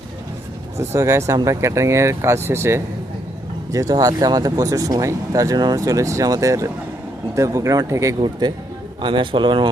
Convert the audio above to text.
তো গাইস, আমরা ক্যাটারিংয়ের কাজ শেষে যেহেতু হাতে আমাদের প্রচুর সময়, তার জন্য আমরা চলে এসেছি আমাদের দেবগ্রামের ঠেকে ঘুরতে। আমি আর সলমান।